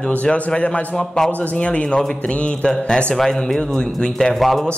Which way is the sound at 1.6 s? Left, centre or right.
Left.